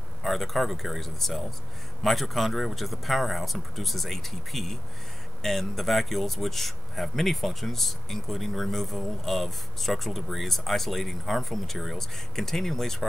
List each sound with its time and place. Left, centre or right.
0.2 s speech: centre